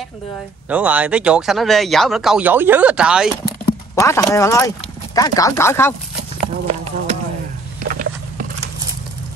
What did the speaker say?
Đúng rồi, tí chuột sao nó rê dở mà nó câu giỏi dữ rồi trời. Quá trời bạn ơi. Cá cỡ cỡ không?